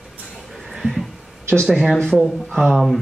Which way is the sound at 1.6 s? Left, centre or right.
Centre.